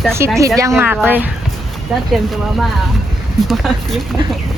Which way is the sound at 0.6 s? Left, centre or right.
Centre.